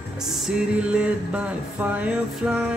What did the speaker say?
A city lit by fireflies.